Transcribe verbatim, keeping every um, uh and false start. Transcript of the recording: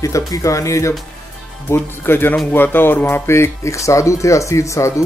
ये तब की कहानी है जब बुद्ध का जन्म हुआ था और वहाँ पे एक, एक साधु थे, असीत साधु।